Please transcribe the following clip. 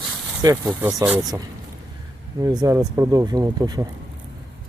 Церкву красавицю. Ну і зараз продовжимо те, що.